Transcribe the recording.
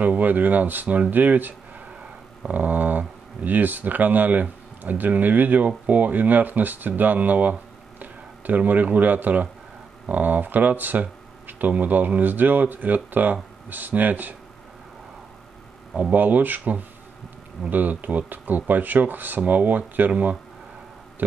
В1209. Есть на канале отдельное видео по инертности данного терморегулятора. Вкратце, что мы должны сделать, это снять оболочку, вот этот вот колпачок самого терморегулятора.